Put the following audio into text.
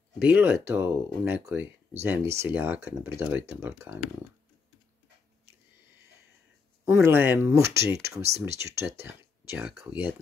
Bilo je to u nekoj zemlji seljaka na brdovitom Balkanu. Umrla je mučeničkom smrću četa đaka u jednom.